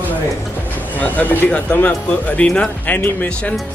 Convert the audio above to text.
हाँ, अभी दिखाता हूँ मैं आपको अरीना एनिमेशन।